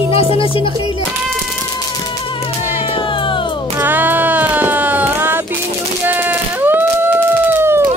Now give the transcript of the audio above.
Nasaan na si Nakila? Ah, Happy New Year! Woo!